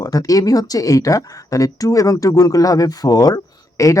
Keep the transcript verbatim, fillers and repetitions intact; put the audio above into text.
অর্থাৎ A B হচ্ছে এইটা, তাহলে টু এবং টু গুণ করলে হবে ফোর। এইটা।